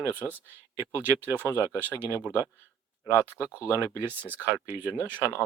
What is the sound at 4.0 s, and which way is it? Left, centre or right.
Speech, right.